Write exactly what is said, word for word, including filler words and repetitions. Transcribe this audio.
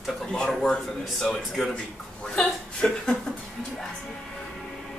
Took a lot of work for this, so it's gonna be great. Did we do acid?